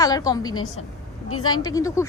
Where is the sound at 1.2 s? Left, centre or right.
Left.